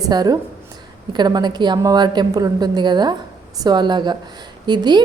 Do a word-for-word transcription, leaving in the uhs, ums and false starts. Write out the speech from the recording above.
చేశారు. ఇక్కడ మనకి అమ్మవారి టెంపుల్ ఉంటుంది కదా, సో అలాగా ఇది.